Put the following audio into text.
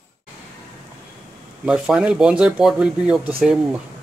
My final bonsai pot will be of the same